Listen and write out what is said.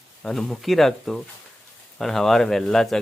અને મૂકી રાખતો અને સવારે વહેલા.